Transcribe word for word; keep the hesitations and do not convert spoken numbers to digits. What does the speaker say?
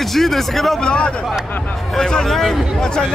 Perdido, esse aqui é meu brother. What's your name? What's your name?